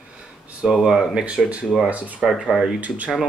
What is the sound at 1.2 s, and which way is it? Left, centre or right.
Speech, right.